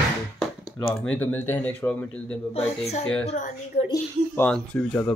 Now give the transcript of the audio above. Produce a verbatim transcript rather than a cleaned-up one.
Vlog में। तो मिलते हैं नेक्स्ट व्लॉग में, till then bye, take care. पुरानी घड़ी। पाँच से भी ज़्यादा।